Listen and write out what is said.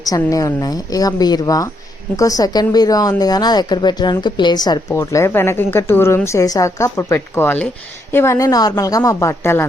అన్నీ ఉన్నాయి. ఇక బీరువా, ఇంకో సెకండ్ బీరువా ఉంది కానీ అది ఎక్కడ పెట్టడానికి ప్లేస్ సరిపోవట్లేదు. వెనక ఇంకా 2 రూమ్స్ వేసాక అప్పుడు పెట్టుకోవాలి. ఇవన్నీ నార్మల్గా మా బట్టలు.